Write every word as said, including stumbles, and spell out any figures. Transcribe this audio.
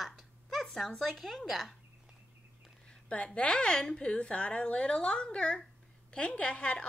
That sounds like Kanga. But then Pooh thought a little longer. Kanga had